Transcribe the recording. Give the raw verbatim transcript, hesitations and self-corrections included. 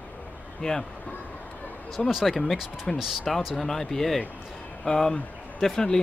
Yeah, it's almost like a mix between a stout and an I P A. Um, definitely.